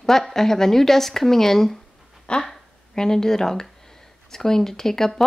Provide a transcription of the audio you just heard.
But I have a new desk coming in. Ah, ran into the dog. It's going to take up